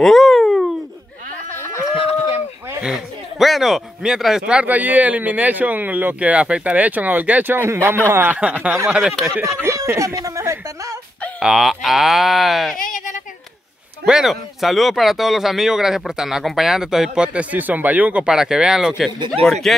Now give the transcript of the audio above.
Bueno, mientras Estuardo allí Elimination, lo que afecta a Echon, a Olguechon, vamos a despedir. A mí no me afecta nada. Bueno, saludos para todos los amigos, gracias por estarnos acompañando. Estos hipotes Season Bayunco para que vean lo que, por qué.